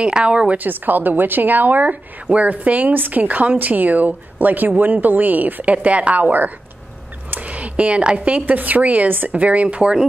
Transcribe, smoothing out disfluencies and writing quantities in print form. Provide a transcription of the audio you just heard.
Hour, which is called the witching hour, where things can come to you like you wouldn't believe at that hour. And I think the 3 is very important.